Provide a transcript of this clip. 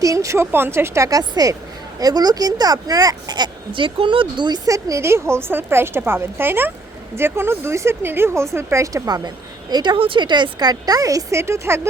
350 টাকা সেট। এগুলো কিন্তু আপনারা যে কোনো দুই সেট নিলেই হোলসেল প্রাইসটা পাবেন, তাই না? যে কোনো দুই সেট নিলেই হোলসেল প্রাইসটা পাবেন। এটা হচ্ছে এটা স্কার্টটা, এই সেটও থাকবে।